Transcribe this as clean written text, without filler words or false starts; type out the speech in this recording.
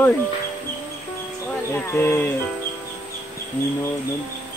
Hola. Y no.